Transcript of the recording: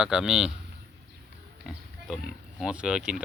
ก็มี ต้นหัวเสือกิน